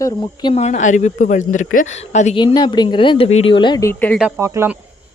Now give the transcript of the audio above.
ஒரு முக்கியமான அறிவிப்பு வந்திருக்கு. அது என்ன அப்படிங்கிறத இந்த வீடியோவில் டீட்டெயில்டாக பார்க்கலாம்.